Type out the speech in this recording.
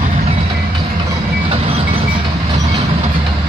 (no speech)